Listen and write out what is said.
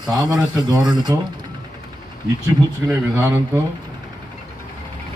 సామరస్య ధోరణితో, ఇచ్చిపుచ్చుకునే విధానంతో.